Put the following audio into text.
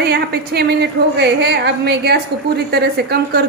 यहाँ पे 6 मिनट हो गए हैं। अब मैं गैस को पूरी तरह से कम कर।